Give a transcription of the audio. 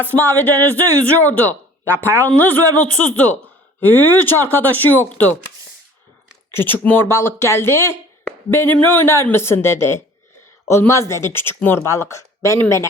Masmavi denizde yüzüyordu. Yapayalnız ve mutsuzdu. Hiç arkadaşı yoktu. Küçük mor balık geldi. Benimle oynar mısın dedi. Olmaz dedi küçük mor balık. Benim.